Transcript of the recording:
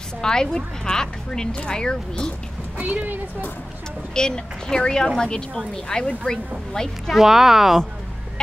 I would pack for an entire week. Are you doing this one? In carry-on luggage only. I would bring life jackets. Wow.